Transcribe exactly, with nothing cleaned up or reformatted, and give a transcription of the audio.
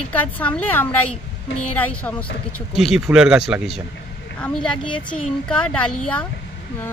কাজ সামলে আমরাই মেয়েরাই সমস্ত কিছু করি। কি কি ফুলের গাছ লাগিয়েছেন? আমি লাগিয়েছি ইনকা, ডালিয়া।